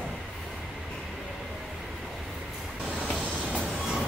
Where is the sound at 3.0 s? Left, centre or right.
Centre.